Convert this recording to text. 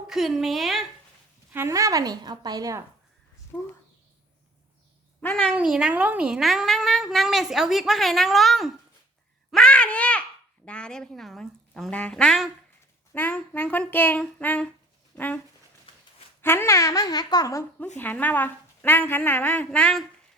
ขึ้นแหม่ หันมาบัดนี้เอาไปแล้ว อู้ มานั่งนี่นั่งลงนี่นั่งนั่งนั่งนั่งแม่สิเอาวิกมาให้นั่งลง มาเนี่ยด่าได้พี่น้องมึงต้องด่านั่ง นั่งนั่งคนเก่งนั่งนั่ง หันหน้ามาหากล้องมึงมึงสิหันมาบ่นั่งหันหน้ามานั่ง